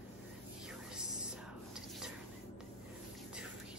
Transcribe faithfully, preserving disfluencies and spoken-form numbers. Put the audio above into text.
You are so determined to reach.